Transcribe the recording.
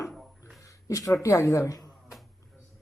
ಇಷ್ಟು ರೊಟ್ಟಿ ಆಗಿದ್ದಾವೆ.